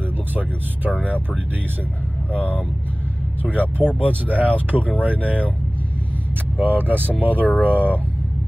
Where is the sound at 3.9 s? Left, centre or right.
Left.